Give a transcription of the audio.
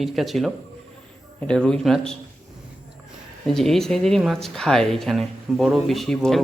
মিরকা ছিল, এটা রুই মাছ। এই যে এই সাইজেরই মাছ খায় এখানে, বড় বেশি বড়।